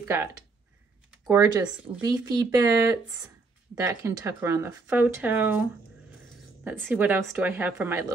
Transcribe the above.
We've got gorgeous leafy bits that can tuck around the photo. Let's see, what else do I have for my little